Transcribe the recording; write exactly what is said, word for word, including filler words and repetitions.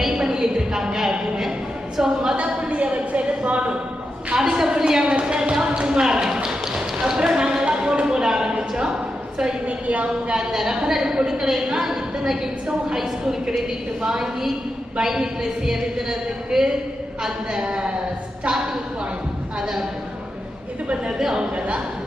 Try பண்ணிக்கிட்டு இருக்காங்க அப்படின்னு. ஸோ மொதல் புள்ளியை வச்சது பானு, அடுத்த புள்ளியை வச்சது குமார். அப்புறம் நாங்கெல்லாம் போடு போட ஆரம்பித்தோம். ஸோ இன்னைக்கு அவங்க அந்த ரெஃபரல் கொடுக்கலைன்னா இத்தனை கிட்ஸும் high school credit வாங்கி பை லிட்ரஸி எழுதுறதுக்கு அந்த ஸ்டார்டிங் பாயிண்ட் அதை இது பண்ணது அவங்க தான்.